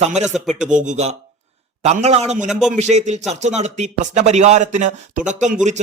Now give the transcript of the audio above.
സമരസപ്പെട്ടു പോകുക. തങ്ങളാണ് മുനമ്പം വിഷയത്തിൽ ചർച്ച നടത്തി പ്രശ്നപരിഹാരത്തിന് തുടക്കം കുറിച്ചത്.